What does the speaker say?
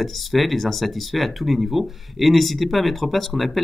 Satisfaits, les insatisfaits à tous les niveaux. Et n'hésitez pas à mettre en place ce qu'on appelle